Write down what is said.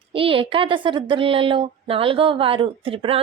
ఈ ఏకాదశ రుద్రులలో నాలుగవ వారు.